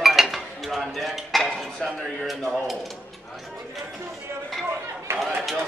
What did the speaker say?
You're on deck. Dustin Sumner, you're in the hole. All right, Bill.